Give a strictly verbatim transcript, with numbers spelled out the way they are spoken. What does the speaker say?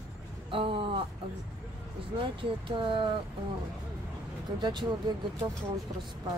А, знаете, это когда человек готов, он просыпается.